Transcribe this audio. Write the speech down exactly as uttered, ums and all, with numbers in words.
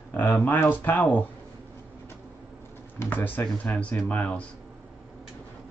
Uh, Miles Powell. It's our second time seeing Miles.